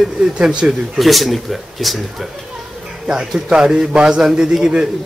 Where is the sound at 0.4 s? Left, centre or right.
Right.